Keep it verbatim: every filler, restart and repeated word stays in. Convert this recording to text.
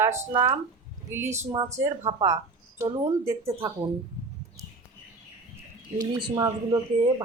আসলাম ইলিশ মাছের ভাপা। চলুন দেখতে থাকুন। ইলিশ মাছগুলোকে।